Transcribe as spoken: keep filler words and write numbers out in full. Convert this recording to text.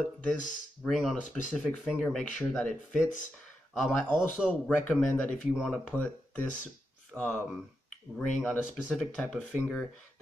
This ring on a specific finger, make sure that it fits. Um, I also recommend that if you wanna put this, um, ring on a specific type of finger,